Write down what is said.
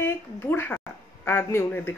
एक बूढ़ा आदमी उन्हें।